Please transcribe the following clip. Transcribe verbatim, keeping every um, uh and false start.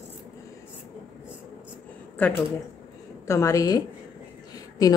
Cut हो गया। तो हमारे ये तीनों।